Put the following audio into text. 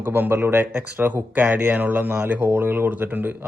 നമുക്ക് ബമ്പറിലൂടെ extra hook add ചെയ്യാനുള്ള 4 ഹോളുകൾ കൊടുത്തിട്ടുണ്ട്.